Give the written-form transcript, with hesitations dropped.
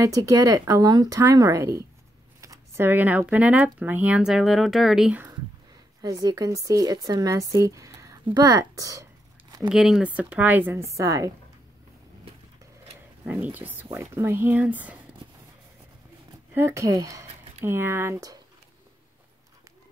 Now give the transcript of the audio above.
To get it a long time already. So we're gonna open it up. My hands are a little dirty. As you can see, it's a messy, but getting the surprise inside. Let me just wipe my hands. Okay, and